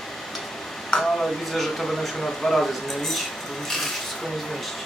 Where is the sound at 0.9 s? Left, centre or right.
Centre.